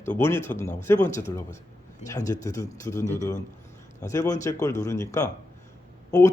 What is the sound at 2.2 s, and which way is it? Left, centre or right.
Speech, centre.